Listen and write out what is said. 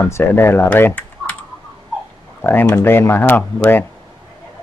Mình sẽ đây là ren, tại đây mình ren mà không ren.